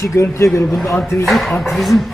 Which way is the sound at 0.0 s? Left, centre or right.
Left.